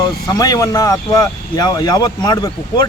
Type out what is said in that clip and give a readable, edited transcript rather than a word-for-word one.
ಸಮಯವನ್ನು ಅಥವಾ ಯಾವತ್ತು ಮಾಡಬೇಕು ಕೋರ್ಟ್.